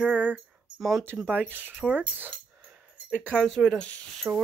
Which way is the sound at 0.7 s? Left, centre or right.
Centre.